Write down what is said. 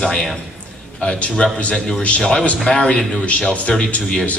I am to represent New Rochelle. I was married in New Rochelle 32 years